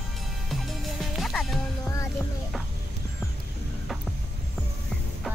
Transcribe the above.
അടിയിൽ നല്ല പത വന്നു ആദ്യമേ.